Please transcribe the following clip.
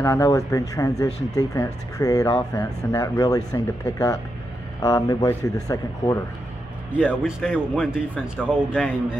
And I know it's been transition defense to create offense, and that really seemed to pick up midway through the second quarter. Yeah, we stayed with one defense the whole game.